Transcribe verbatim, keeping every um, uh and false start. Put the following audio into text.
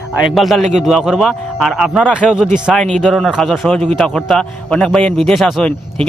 আর ইকবাল দার লেগে দোয়া করবা। আর আপনারা কেউ যদি চাইন এই ধরনের কাজের সহযোগিতা করতা, অনেক ভাই বিদেশ আছেন, ঠিক।